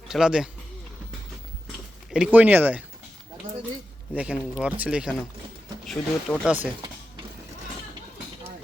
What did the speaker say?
ঠেলা দে। এটি কই নিয়ে যায়? দেখেন ঘর ছিল এখানেও, শুধু টোট আছে।